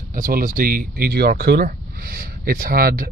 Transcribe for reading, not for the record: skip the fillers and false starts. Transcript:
As well as the EGR cooler. It's had